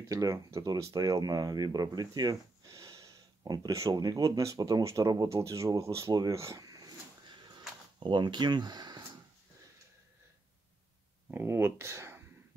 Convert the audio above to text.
Который стоял на виброплите. Он пришел в негодность, потому что работал в тяжелых условиях. Ланкин. Вот.